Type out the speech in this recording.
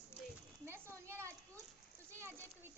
में सोनिया राजपूत तुसेंगी अज्ज इक कविता।